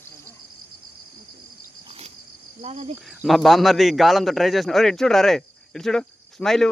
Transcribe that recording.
మా బామ్మర్ది గాలంతో ట్రై చేసిన. ఇటు చూడు, అరే ఇటు చూడు, స్మైల్.